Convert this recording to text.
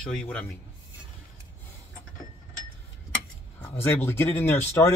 Show you what I mean. I was able to get it in there, start